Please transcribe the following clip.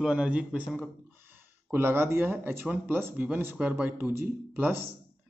Flow energy equation को लगा दिया है, h1 plus v1 square by 2g plus।